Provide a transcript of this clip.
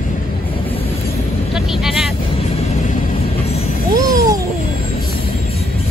Chutney NS. Ooh.